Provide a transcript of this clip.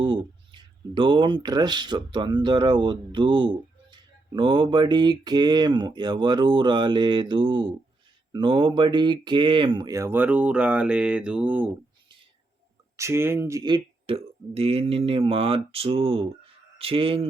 Don't rush. తొందర వద్దు. Nobody came. ఎవరూ రాలేదు. Nobody came. ఎవరూ రాలేదు. Change it. దీనిని మార్చు. చేంజ్.